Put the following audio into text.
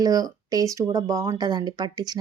Taste కూడా బాగుంటుందండి పట్టించిన.